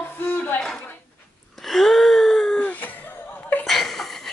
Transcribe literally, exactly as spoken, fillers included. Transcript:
Food like.